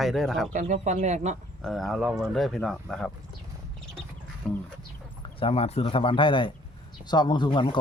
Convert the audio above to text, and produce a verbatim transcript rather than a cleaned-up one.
ทยเด้อนะครับ กันกับฟันแรกเนาะ เออเอาลองเบิ่งเด้อพี่น้องนะครับ อืม สามารถซื้อรัฐบาลไทยได้ สอบเบิ่งสูงวันมันก็